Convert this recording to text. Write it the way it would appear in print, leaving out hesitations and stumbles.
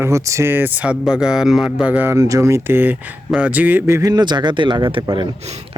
হচ্ছে ছাদ বাগান, মাঠ বাগান, জমিতে বা বিভিন্ন জায়গাতে লাগাতে পারেন।